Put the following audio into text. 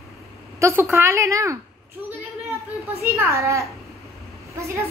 तो सुखा लेना। छू के देख लो, यहाँ पे पसीना आ रहा है, पसीना।